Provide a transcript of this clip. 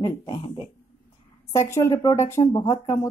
मिलते हैं। देख, सेक्सुअल रिप्रोडक्शन बहुत कम।